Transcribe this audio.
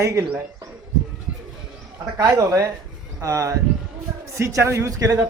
केलेलं आहे. आता काय झालंय, C channel use केले जात.